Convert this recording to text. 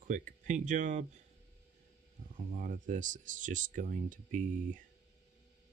Quick paint job. A lot of this is just going to be